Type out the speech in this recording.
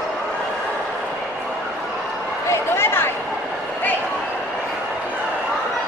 Ehi, dove vai? Ehi!